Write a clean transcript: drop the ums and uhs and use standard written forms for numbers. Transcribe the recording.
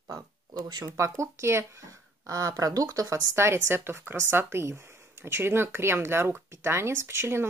В общем, покупки продуктов от 100 рецептов красоты. Очередной крем для рук питания с пчелиным.